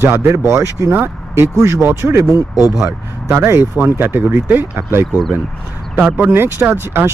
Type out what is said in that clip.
যাদের বয়স কিনা 21 বছর এবং ওভার, তারা F1 ক্যাটাগরিতে অ্যাপ্লাই করবেন। তারপর নেক্সট আজ।